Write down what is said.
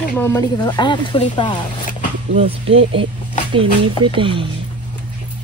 More money because I have 25. We'll spend everything.